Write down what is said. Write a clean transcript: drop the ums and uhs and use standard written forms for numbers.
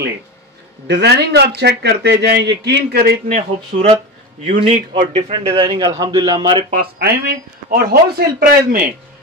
Designing आप check करते जाएं, यकीन करें इतने खूबसूरत, यूनिक और डिफरेंट डिजाइनिंग अल्हम्दुलिल्लाह हमारे पास आए हुए और होलसेल प्राइस में।